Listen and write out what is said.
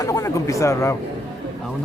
Paano ka nag-umpisa, Ralph? Una.